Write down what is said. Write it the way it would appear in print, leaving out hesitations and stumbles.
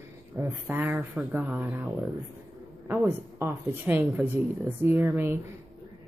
On fire for God. I was off the chain for Jesus. You hear me?